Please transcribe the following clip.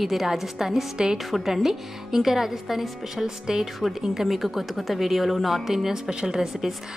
ఇది Rajasthani state food అండి. ఇంకా రాజస్థానీ special state food ఇంకా మీకు కొత్త కొత్త వీడియోలు, north Indian special recipes.